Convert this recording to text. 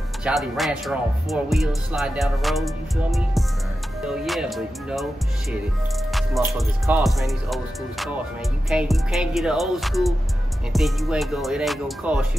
Jolly Rancher on four wheels, slide down the road, you feel me? Right. So yeah, but you know, shit, these motherfuckers cost, man. These old schools cost, man. You can't get an old school and think it ain't gonna cost you.